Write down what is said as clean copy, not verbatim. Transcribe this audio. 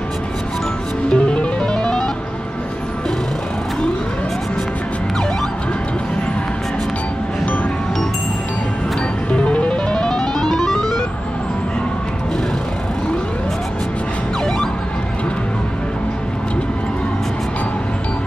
(no speech)